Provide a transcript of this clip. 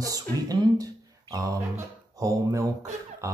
Unsweetened, whole milk.